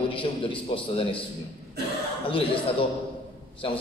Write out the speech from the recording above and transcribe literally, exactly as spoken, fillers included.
Ricevuto risposta da nessuno. Allora c'è stato, siamo